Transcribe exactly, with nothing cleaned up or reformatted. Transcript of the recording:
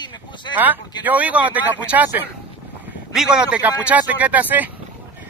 ¿Ah? Yo vi cuando te capuchaste. Vi cuando te capuchaste, ¿qué te hace?